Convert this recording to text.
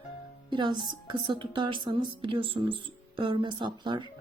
Biraz kısa tutarsanız biliyorsunuz örme saplar.